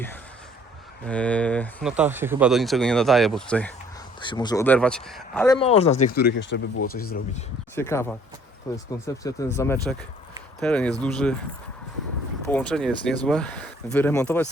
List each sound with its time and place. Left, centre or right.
1.0 s speech: centre
5.5 s speech: centre
7.8 s speech: centre
12.5 s speech: centre